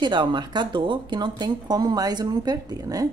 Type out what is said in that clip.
Tirar o marcador, que não tem como mais eu me perder, né?